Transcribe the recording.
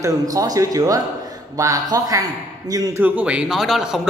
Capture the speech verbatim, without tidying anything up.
Tường khó sửa chữa và khó khăn, nhưng thưa quý vị, nói đó là không đúng.